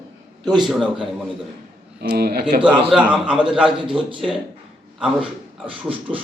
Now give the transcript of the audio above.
কেউই ছিল না ওখানে মনে করেন। একটা কিন্তু আমরা আমাদের রাজনীতি হচ্ছে আমরা সুষ্ঠু।